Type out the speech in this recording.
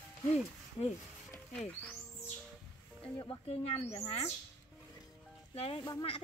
ហេហេហេយករបស់គេញ៉ាំអញ្ចឹងហ៎លែងរបស់ម៉ាក់។